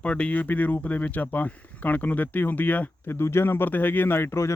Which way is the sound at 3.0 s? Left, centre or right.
Left.